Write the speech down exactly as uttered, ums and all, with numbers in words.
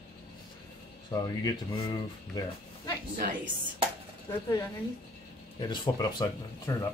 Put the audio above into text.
So you get to move there. Nice. Nice. Do I put it underneath? Yeah, just flip it upside, turn it up.